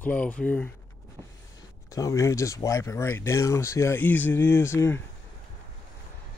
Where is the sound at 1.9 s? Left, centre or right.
Centre.